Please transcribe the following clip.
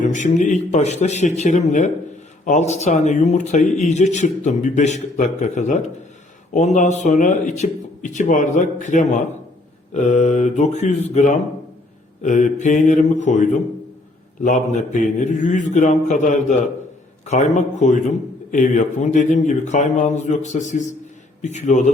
Şimdi ilk başta şekerimle 6 tane yumurtayı iyice çırptım bir 5 dakika kadar. Ondan sonra 2 bardak krema, 900 gram peynirimi koydum. Labne peyniri. 100 gram kadar da kaymak koydum ev yapımı. Dediğim gibi kaymağınız yoksa siz 1 kilo da